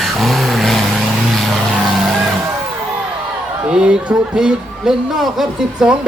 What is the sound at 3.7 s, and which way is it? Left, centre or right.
Speech, centre.